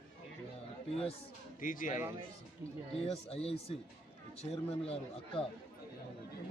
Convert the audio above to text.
TSIIC chairman గారు అక్క.